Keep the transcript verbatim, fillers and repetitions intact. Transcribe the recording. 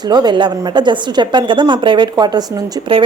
లో వెళ్ళామన్నమాట. జస్ట్ చెప్పాను కదా, మా ప్రైవేట్ క్వార్టర్స్ నుంచి ప్రైవేట్.